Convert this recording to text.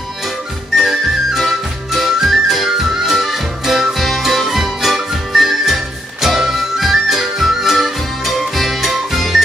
(no speech)